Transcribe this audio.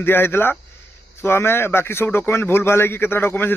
ଦିଆହେଇଥିଲା। Show ଆମେ ବାକି ସବୁ ଡକୁମେଣ୍ଟ ଭୁଲ ଭାଲ ହେଇକି କେତେଟା ଡକୁମେଣ୍ଟ।